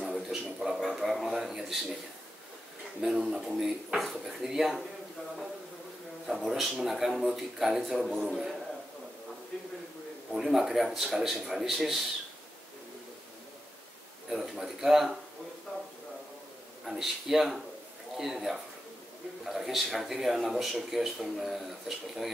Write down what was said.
Να βελτιώσουμε πολλά πολλά πράγματα για τη συνέχεια. Μένουν ακόμη 8 παιχνίδια. Θα μπορέσουμε να κάνουμε ό,τι καλύτερο μπορούμε. Πολύ μακριά από τις καλές εμφανίσεις, ερωτηματικά, ανησυχία και διάφορα. Καταρχήν συγχαρητήρια να δώσω και στον Θεσπωτό.